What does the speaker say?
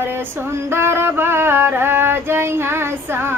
सुंदर बर जइहा।